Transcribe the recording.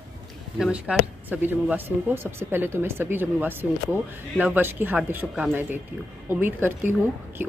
नमस्कार सभी जम्मू वासियों को। सबसे पहले तो मैं सभी जम्मू वासियों को नव वर्ष की हार्दिक शुभकामनाएं देती हूँ। उम्मीद करती हूँ कि